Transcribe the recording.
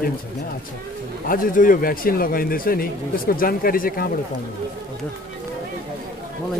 छैन। अच्छा, आज जो यो भ्याक्सिन लगाइँदैछ नि, त्यसको जानकारी चाहिँ कहाँबाट पाउनुभयो? हजुर, मलाई।